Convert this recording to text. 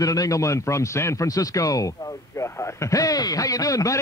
Engelman from San Francisco. Oh, God. Hey, how you doing, buddy?